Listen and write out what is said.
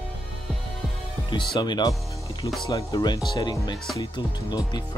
To sum it up, it looks like the range setting makes little to no difference.